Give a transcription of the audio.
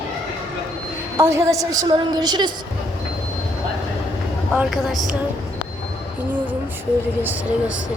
Arkadaşlar, ışınlanın, görüşürüz. Arkadaşlar, iniyorum şöyle göstere göstere.